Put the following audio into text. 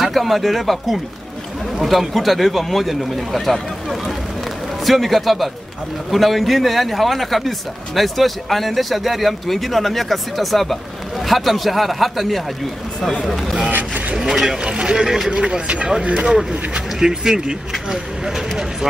Katika madereva 10 utamkuta dereva mmoja ndio mwenye mkataba, sio mikataba tu. Kuna wengine yani hawana kabisa, na isitoshe anaendesha gari ya mtu, wengine wana miaka 6 7, hata mshahara hata 100 hajui. Na umoja wa madereva kimsingi.